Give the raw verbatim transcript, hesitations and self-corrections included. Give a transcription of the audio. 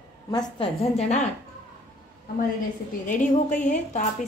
मस्त झनझनाट हमारी recipe ready हो गई है। तो आप इस।